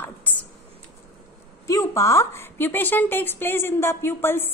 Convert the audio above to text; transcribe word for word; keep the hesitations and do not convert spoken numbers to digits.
Pupa. Pupation takes place in the pupal.